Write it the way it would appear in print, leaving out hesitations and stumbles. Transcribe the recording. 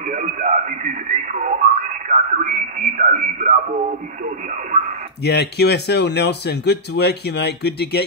Delta, this is Echo America 3, Italy, Bravo, Victoria. Yeah, QSL Nelson, good to work you, mate. Good to get